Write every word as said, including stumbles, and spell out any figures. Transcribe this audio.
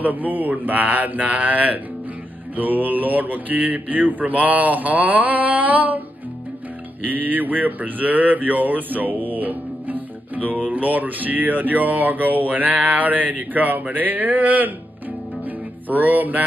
The moon by night. The Lord will keep you from all harm. He will preserve your soul. The Lord will shield your going out and your coming in from now.